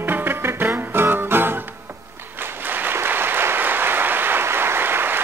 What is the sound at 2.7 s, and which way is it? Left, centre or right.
Applause, right.